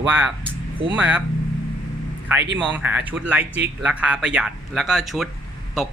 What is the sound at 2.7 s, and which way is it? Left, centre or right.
Speech, centre.